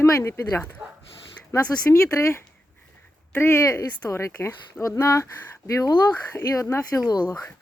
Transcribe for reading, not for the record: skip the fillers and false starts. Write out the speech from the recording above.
Сімейний підряд. У нас у сім'ї три історики. Одна біолог і одна філолог.